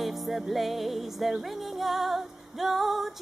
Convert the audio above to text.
Ablaze, they're ringing out. Don't